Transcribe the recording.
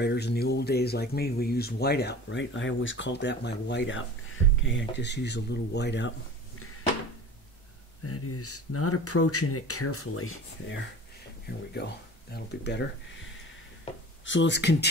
In the old days, like me, we used whiteout, right? I always called that my whiteout. Okay, I just use a little whiteout. That is not approaching it carefully there. Here we go. That'll be better. So let's continue.